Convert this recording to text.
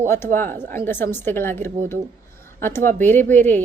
ಅಥವಾ ಅಂಗಸಂಸ್ಥೆಗಳಾಗಿರ್ಬೋದು ಅಥವಾ ಬೇರೆ ಬೇರೆ.